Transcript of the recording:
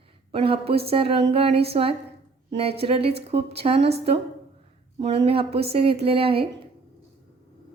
पण हापूसचा रंग आणि स्वाद नॅचरलीच खूप छान असतो, म्हणून मी हापूसचे घेतलेले आहेत.